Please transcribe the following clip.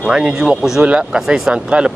Nganyi udi mua kujula Kasaï Central?